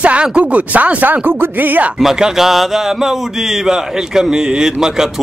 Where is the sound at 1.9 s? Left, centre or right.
Centre.